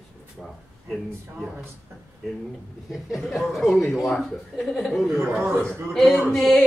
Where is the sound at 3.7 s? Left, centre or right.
Centre.